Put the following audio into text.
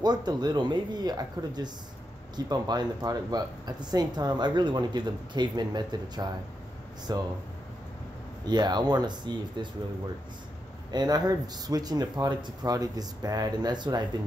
Worked a little. Maybe I could have just keep on buying the product, but at the same time, I really want to give the caveman method a try. So yeah, I want to see if this really works. And I heard switching the product to product is bad, and that's what I've been